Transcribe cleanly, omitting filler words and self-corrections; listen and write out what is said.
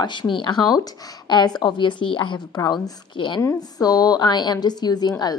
Wash me out, as obviously I have brown skin. So I am just using a